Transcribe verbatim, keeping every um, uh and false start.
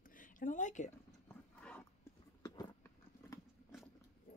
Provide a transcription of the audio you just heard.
And I like it.